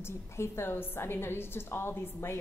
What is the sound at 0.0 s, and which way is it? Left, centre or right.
A woman's voice, left.